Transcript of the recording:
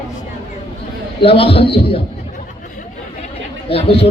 ระวังคำเหยียบอยากไปชน